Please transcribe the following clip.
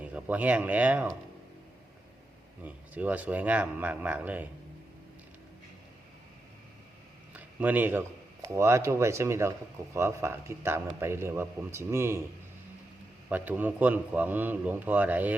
นี่ก็พอแห้งแล้ว นี่ถือว่าสวยงามมากๆเลย เมื่อนี้ก็ขอจบไว้สมิเราก็ขอฝากติดตามกันไปเรื่อยๆว่าผมสิมี วัตถุมงคลของหลวงพ่อใด